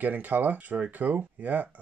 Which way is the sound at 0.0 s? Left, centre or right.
Right.